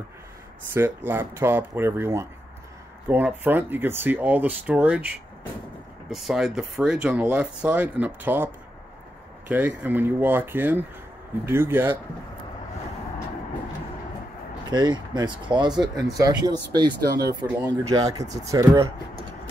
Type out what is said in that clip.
Sit, laptop, whatever you want. Going up front, you can see all the storage beside the fridge on the left side and up top. Okay, and when you walk in, you do get, okay, nice closet, and it's actually got a space down there for longer jackets, etc.